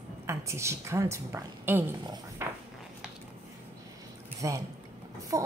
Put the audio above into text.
until she can't run anymore. Then, for